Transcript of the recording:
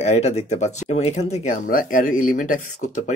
অ্যারেটা দেখতে পাচ্ছি এবং এখান থেকে আমরা অ্যারের এলিমেন্ট অ্যাক্সেস করতে পারি।